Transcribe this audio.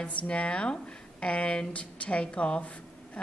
Now and take off.